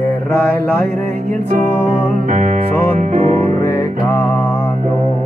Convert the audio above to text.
Tierra, el aire y el sol son tu regalo.